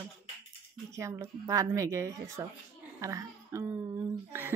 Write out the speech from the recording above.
देखिए हम लोग बाद में गए हैं सब। और।